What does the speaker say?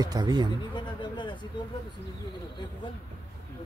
Está bien. Tenés ganas de hablar así todo el rato, significa que no estás jugando.